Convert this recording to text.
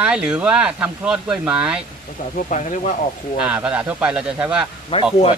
หรือว่าทำคลอดกล้วยไม้ ภาษาทั่วไปเขาเรียกว่าออกขวด ภาษาทั่วไปเราจะใช้ว่า ไม้ขวด